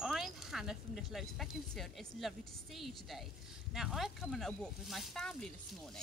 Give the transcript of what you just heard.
I'm Hannah from Little Oaks Beaconsfield. It's lovely to see you today. Now, I've come on a walk with my family this morning.